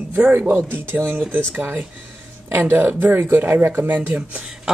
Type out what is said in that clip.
Very well detailing with this guy, and very good. I recommend him.